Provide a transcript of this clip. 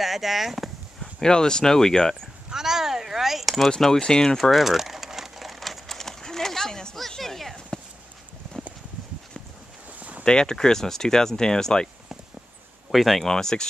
Look at all the snow we got. I know, right? It's the most snow we've seen in forever. I've never seen this much snow. Day after Christmas, 2010, it's like, what do you think, Mama? 6